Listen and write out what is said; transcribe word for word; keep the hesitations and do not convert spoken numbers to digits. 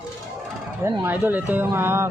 Ayan mga idol, ito yung uh,